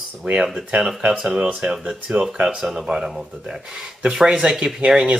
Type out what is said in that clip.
We have the Ten of Cups, and we also have the Two of Cups on the bottom of the deck. The phrase I keep hearing is